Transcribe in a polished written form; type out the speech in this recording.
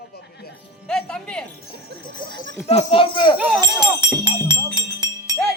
டேய் தம்பி. பாம்பு. டேய்.